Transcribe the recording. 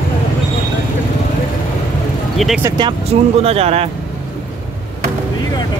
ये देख सकते हैं आप, चून गूंदा जा रहा है।